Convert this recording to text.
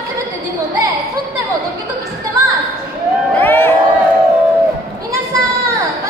初めてのでとってもドキドキしてます。皆さん。